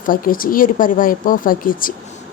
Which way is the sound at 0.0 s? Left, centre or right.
Left.